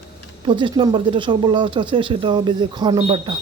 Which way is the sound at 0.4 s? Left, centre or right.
Right.